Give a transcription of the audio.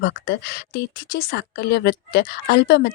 भक्त तेथीचे साकल्य व्रत अल्पमती.